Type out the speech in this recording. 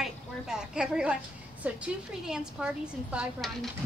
Alright, we're back, everyone. So 2 free dance parties and 5 Ronnie.